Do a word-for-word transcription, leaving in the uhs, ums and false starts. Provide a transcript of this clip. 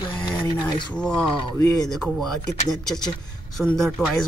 Very nice, वाह ये देखो, वाह कितने अच्छे अच्छे सुंदर टॉयज।